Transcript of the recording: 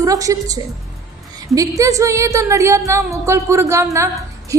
સુરક્ષિત છે. વિગતે જોઈએ તો નડિયાદના મોકલપુર ગામના.